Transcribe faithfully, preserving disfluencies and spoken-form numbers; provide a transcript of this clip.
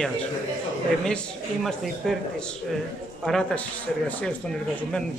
Εμείς είμαστε υπέρ της παράτασης της εργασίας των εργαζομένων.